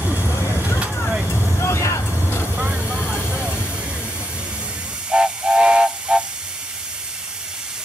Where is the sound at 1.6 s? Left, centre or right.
Left.